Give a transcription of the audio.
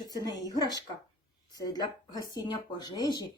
Це не іграшка, це для гасіння пожежі.